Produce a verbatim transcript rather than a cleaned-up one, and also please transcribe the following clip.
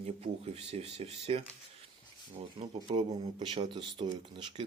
Вінні-Пух і всі-всі-всі. От, ну, попробуємо почати з тої книжки.